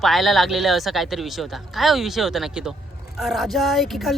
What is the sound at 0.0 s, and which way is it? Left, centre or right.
Speech, centre.